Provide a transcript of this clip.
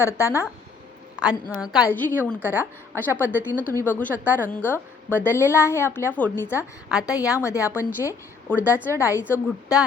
करताना काळजी घेऊन करा. अशा पद्धतीनं तुम्ही बघू शकता रंग बदललेला आहे आपल्या फोडणीचा. आता यामध्ये आपण जे उडदाचं डाळीचं घुट्टं.